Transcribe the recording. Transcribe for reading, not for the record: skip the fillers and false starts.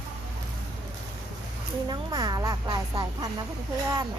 มีน้องหมาหลากหลายสายพันธุ์นะเพื่อนๆ